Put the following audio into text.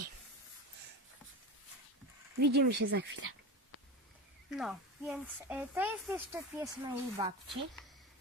Widzimy się za chwilę. No, więc to jest jeszcze pies mojej babci.